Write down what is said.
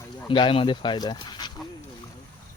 गायमध्ये फायदा आहे.